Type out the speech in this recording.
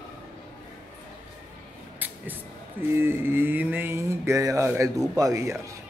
इस नहीं गया, धूप आ गई यार।